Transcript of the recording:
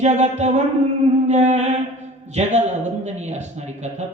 जगत वंद्य, जगाला वंदनीय असणारी कथा.